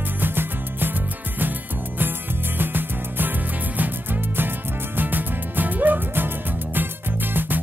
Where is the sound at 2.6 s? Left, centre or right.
Right.